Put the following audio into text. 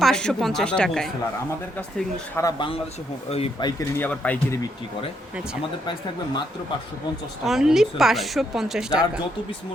550 টাকায়। হোলসেলার আমাদের কাছ থেকে কিন্তু সারা বাংলাদেশে ওই পাইকারি নিয়ে আবার পাইকারি বিক্রি করে। আমাদের প্রাইস থাকবে মাত্র 550 টাকা। অনলি 550 টাকা। যত পিস।